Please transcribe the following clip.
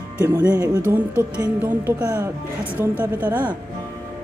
でもね、うどんと天丼とかカツ丼食べたら。